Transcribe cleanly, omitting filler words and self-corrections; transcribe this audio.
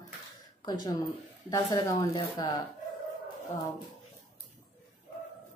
కొంచెం దలసరిగా ఉండే ఒక.